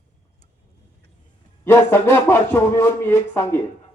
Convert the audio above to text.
या सगळ्या पार्श्वभूमीवर मी एक सांगेन.